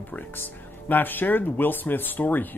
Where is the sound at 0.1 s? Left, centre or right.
Left.